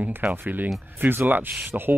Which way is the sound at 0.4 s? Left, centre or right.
Right.